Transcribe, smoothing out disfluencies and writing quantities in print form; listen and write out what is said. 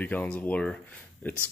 Gallons of water. It's